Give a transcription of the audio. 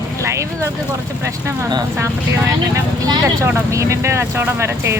ലൈവുകൾക്ക് കുറച്ച് പ്രശ്നം വന്നു സാമ്പത്തികമായി. പിന്നെ മീൻ കച്ചവടം, മീനിന്റെ കച്ചവടം വരെ ചെയ്തു.